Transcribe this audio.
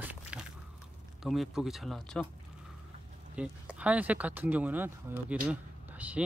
너무 예쁘게 잘 나왔죠? 하얀색 같은 경우는 여기를 다시.